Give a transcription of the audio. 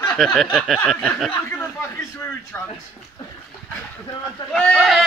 Look at the fucking swimming trunks.